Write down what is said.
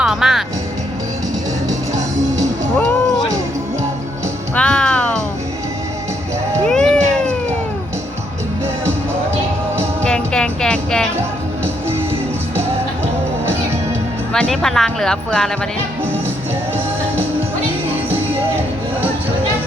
ล่อมาก ว้าว เก่งเก่งเก่งเก่ง วันนี้พลังเหลือเฟือเลยวันนี้